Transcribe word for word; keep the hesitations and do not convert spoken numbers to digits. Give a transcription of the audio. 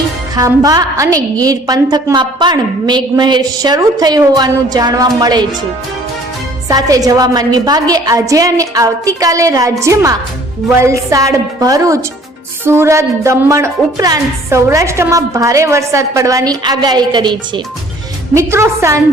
ખાંભા અને ગીર પંથકમાં પણ મેઘમહેર શરૂ થઈ હોવાનું જાણવા મળે છે. સાથે જ હવામાન વિભાગે આજે અને આવતીકાલે રાજ્યમાં વલસાડ, ભરૂચ, સુરત, દમણ ઉપરાંત સૌરાષ્ટ્રમાં ભારે વરસાદ પડવાની આગાહી કરી છે. મિત્રો, સાંજે.